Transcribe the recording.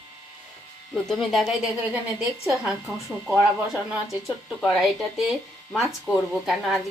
প্রথমে দেখাই, দেখো এখানে দেখছো, হ্যাঁ, কড়া বসানো আছে, ছোট্ট কড়া। এটাতে মাছ করব, কেন আজ।